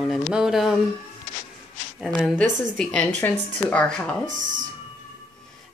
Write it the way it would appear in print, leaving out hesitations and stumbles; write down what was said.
And modem. And then this is the entrance to our house.